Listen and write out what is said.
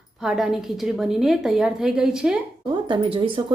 ફાડાની ખીચડી બનીને તૈયાર થઈ ગઈ છે. તો તમે જોઈ શકો.